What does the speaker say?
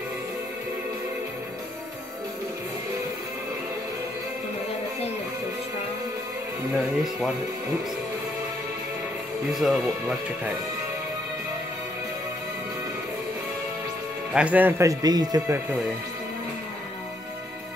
Oh my god, that thing is so strong. No, use water. Oops. Use the electric type. I accidentally pushed B too quickly. Wow.